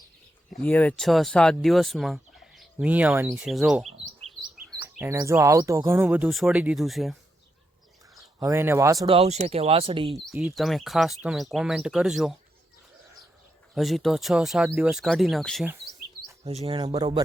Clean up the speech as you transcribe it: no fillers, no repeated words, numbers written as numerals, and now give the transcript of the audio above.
એ હવે 6-7 દિવસમાં વિયાવાની છે. જો એને જો આવતો ઘણું બધું છોડી દીધું છે. હવે એને વાસડો આવશે કે વાસડી એ તમે ખાસ કોમેન્ટ કરજો. હજી તો 6-7 દિવસ કાઢી નાખશે. હજી એને બરોબર.